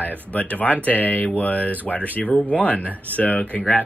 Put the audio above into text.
But Davante was wide receiver 1. So congrats.